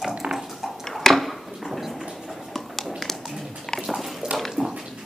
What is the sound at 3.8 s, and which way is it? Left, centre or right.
Dog, centre.